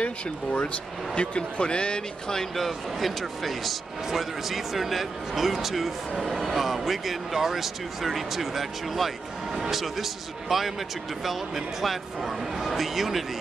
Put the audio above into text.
Expansion boards, you can put any kind of interface, whether it's Ethernet, Bluetooth, Wiegand, RS-232 that you like. So this is a biometric development platform, the Unity.